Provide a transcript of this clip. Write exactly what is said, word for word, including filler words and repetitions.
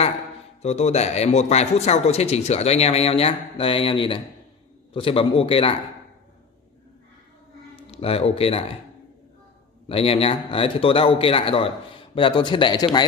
Rồi tôi để một vài phút sau tôi sẽ chỉnh sửa cho anh em anh em nhé. Đây anh em nhìn này, tôi sẽ bấm ok lại. Đây, ok lại. Đấy anh em nhé. Đấy thì tôi đã ok lại rồi. Bây giờ tôi sẽ để chiếc máy.